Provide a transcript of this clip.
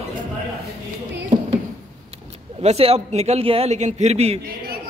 वैसे अब निकल गया है लेकिन फिर भी।